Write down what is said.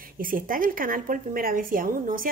Y si está en el canal por primera vez y aún no se